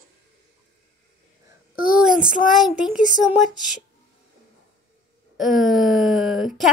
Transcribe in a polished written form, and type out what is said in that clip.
Ooh, and slime, thank you so much.